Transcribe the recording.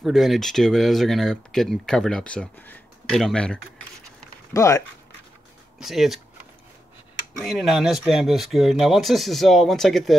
For dunnage too, but those are going to get covered up, so they don't matter. But see, it's leaning on this bamboo skewer. Now, once this is all, once I get